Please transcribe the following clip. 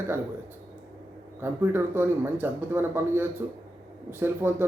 పోయచ్చు. కంప్యూటర్తో మంచి అద్భుతమైన పనులు చేయొచ్చు, సెల్ ఫోన్తో.